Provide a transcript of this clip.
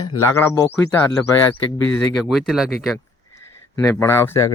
લાકડા બહુ ખૂતા એટલે ભાઈ આજ કંઈક બીજી જગ્યા ગોતી લાગે ક્યાંક નહીં, પણ આવશે.